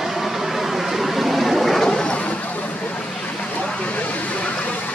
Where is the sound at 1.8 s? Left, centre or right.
Left.